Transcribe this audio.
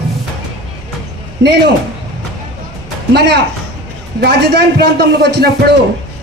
నేను మన రాజధాని ప్రాంతంలోకి వచ్చినప్పుడు.